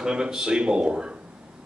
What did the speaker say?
Clement C. Moore.